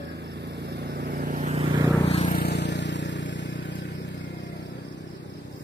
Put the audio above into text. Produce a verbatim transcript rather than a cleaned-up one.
(no speech)